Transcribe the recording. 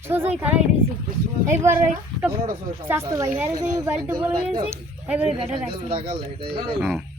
সোজাই খাড়াই রয়েছে। এবার একটা স্বাস্থ্য ভাই হ্যাঁ যে বাড়িতে বলে গেছি, এবারে ব্যাটা রাখছে। ও।